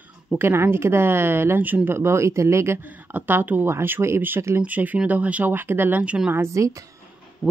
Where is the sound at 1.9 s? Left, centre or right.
Right.